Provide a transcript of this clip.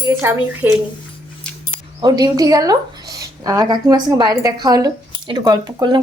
ঠিক আছে, আমি খেয়ে নিই। ও ডিউটি গেল, আর কাকিমার সঙ্গে বাইরে দেখা হলো, একটু গল্প করলাম।